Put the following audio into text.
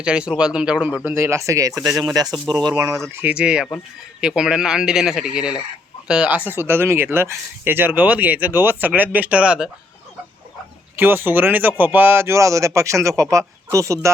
40 रुपयाला तुमच्याकडून भेटून जाईल. असं घ्यायचं, त्याच्यामध्ये असं बरोबर बनवायचं. हे जे आहे आपण हे कोंबड्यांना अंडी देण्यासाठी केलेलं आहे. तर असं सुद्धा तुम्ही घेतलं, याच्यावर गवत घ्यायचं. गवत सगळ्यात बेस्ट राहतं किंवा सुगरणीचा खोपा जो राहतो, त्या पक्ष्यांचा खोपा, तो सुद्धा.